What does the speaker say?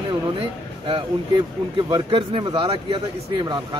उन्होंने उनके वर्कर्स ने मुज़ाहरा किया था, इसलिए इमरान खान।